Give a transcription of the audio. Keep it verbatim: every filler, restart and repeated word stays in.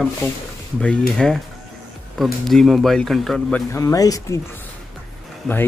आपको भाई ये है PUBG mobile control bug. हम मैं इसकी भाई।